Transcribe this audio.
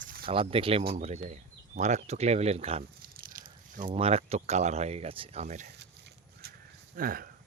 Colour দেখলে মন ভরে যায়, মারাত্মক লেভেলের ঘ্রাণ এবং মারাত্মক কালার হয়ে গেছে আমের। হ্যাঁ।